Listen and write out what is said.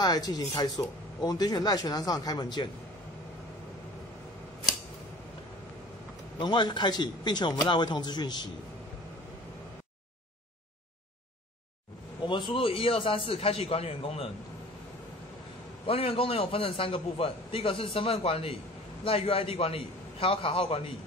来进行开锁，我们点选 LINE 选单上的开门键，门会开启，并且我们 LINE 会通知讯息。我们输入1234开启管理员功能。管理员功能有分成三个部分，第一个是身份管理、LINE UID 管理，还有卡号管理。